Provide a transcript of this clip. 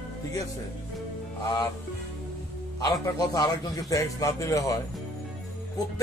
ঠিক আছে। আর আরেকটা কথা, আরেকজনকে thanks না দিলে হয়।